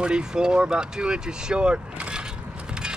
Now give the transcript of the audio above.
44, about 2 inches short.